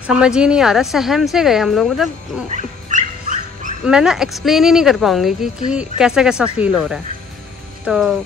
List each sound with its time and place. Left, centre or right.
0.0 s speech: centre
2.5 s dog: right
3.8 s speech: centre